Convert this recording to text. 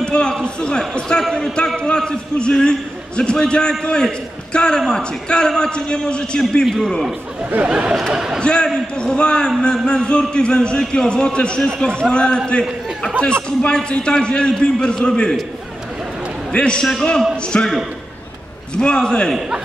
Polaków, słuchaj, ostatnio mnie tak Polacy wkurzyli, że powiedziałem koniec. Karę macie, nie możecie bimbru robić. Wziąłem im, pochowałem menzurki, wężyki, owoce, wszystko w cholerę, ty. A te skubańcy i tak wzięli bimber zrobili. Wiesz czego? Z czego? Z boazerii.